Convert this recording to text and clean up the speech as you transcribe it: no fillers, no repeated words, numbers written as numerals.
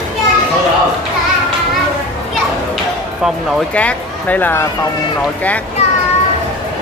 Phòng nội các, đây là phòng nội các.